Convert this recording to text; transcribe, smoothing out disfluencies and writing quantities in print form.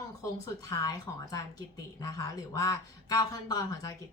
โค้งสุดท้ายของอาจารย์กิตินะคะ หรือว่า 9 ขั้นตอนของอาจารย์กิ